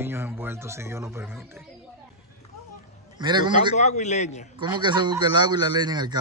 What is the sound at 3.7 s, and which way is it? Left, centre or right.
Speech, left.